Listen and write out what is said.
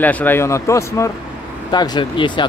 Пляж района Тосмар. Также есть